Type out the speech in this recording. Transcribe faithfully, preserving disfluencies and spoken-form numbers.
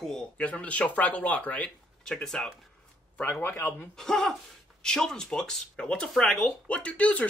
Cool. You guys remember the show Fraggle Rock, right? Check this out. Fraggle Rock album. Children's books. Got What's a Fraggle? What do Doozer